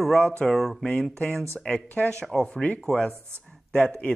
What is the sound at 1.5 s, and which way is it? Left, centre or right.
Speech, left.